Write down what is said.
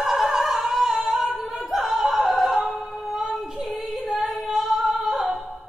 مکن کینه.